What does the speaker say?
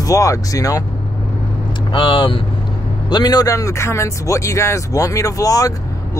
Vlogs, you know? Let me know down in the comments what you guys want me to vlog.